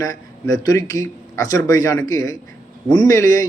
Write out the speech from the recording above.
இந்த துருக்கி அசர்பைஜானுக்கு உண்மையிலேயே.